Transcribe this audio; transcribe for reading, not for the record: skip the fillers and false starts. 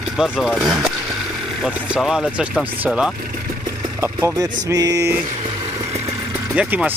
Bardzo ładnie. Odstrzała, ale coś tam strzela. A powiedz mi, jaki masz